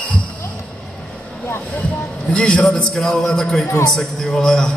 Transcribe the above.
Vidíš, Hradec Králové takový kousek, ty vole.